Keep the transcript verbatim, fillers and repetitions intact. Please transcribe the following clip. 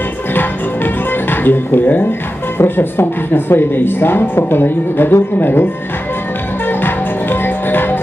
Dziękuję. Proszę wstąpić na swoje miejsca po kolei według numerów.